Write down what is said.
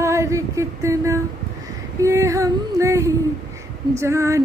कितना ये हम नहीं जान।